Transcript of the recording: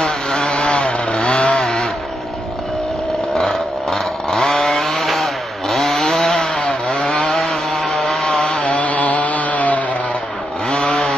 (no speech)